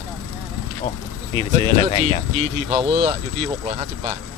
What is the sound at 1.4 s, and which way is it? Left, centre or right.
Speech, centre.